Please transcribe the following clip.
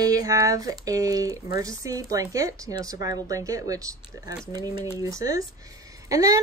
I have a emergency blanket, you know, survival blanket, which has many, many uses. And then